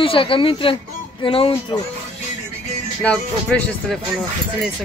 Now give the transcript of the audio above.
Ușa, că mi intră înăuntru. Da, oprește telefonul ăsta, ține-i să.